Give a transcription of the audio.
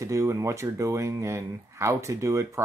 To do and what you're doing and how to do it properly.